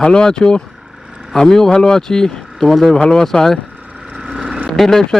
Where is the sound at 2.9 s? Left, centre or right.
Centre.